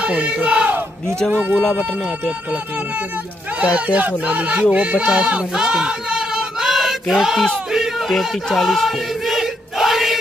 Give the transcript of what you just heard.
Phone तो बीच में गोला बटन आते एप्पल के, चाहे 300 ले लीजिए, वो 50 में मुश्किल से 35 35 40 के।